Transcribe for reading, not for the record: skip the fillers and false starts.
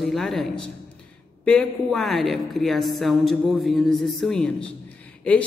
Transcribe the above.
E laranja. Pecuária, criação de bovinos e suínos.